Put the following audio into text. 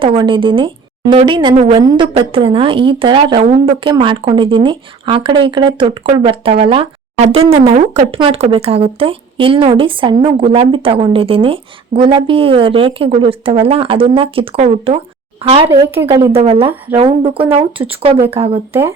ತಗೊಂಡಿದ್ದೀನಿ. ನೋಡಿ, ನಾನು ಒಂದು ಪತ್ರನ ಈ ತರ ರೌಂಡಕ್ಕೆ ಮಾಡ್ಕೊಂಡಿದ್ದೀನಿ. ಆ ಕಡೆ ಈ ಕಡೆ ತೊಟ್ಗಳು ಬರ್ತಾವಲ್ಲ, ಅದನ್ನ ನಾವು ಕಟ್ ಮಾಡ್ಕೋಬೇಕಾಗುತ್ತೆ. ಇಲ್ಲಿ ನೋಡಿ, ಸಣ್ಣ ಗುಲಾಬಿ ತಗೊಂಡಿದ್ದೀನಿ. ಗುಲಾಬಿ ರೇಖೆಗಳು ಇರ್ತಾವಲ್ಲ, ಅದನ್ನ ಕಿತ್ಕೊಬಿಟ್ಟು ಆ ರೇಖೆಗಳಿದ್ದಾವಲ್ಲ, ರೌಂಡಕ್ಕೂ ನಾವು ಚುಚ್ಕೋಬೇಕಾಗುತ್ತೆ.